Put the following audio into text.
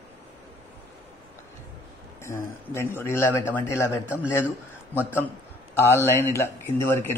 బెంగళూరు ఇలా పెట్టమంటే ఇలా పెడతాం, లేదు మొత్తం ఆల్ లైన్ ఇట్లా కింది వరకు.